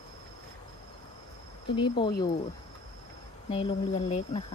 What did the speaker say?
ตอนนี้โบอยู่ ในโรงเรือนเล็กนะคะ